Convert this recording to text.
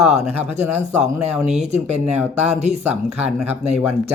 นะครับ เพราะฉะนั้น 2 แนวนี้จึงเป็นแนวต้านที่สำคัญนะครับในวันจันทร์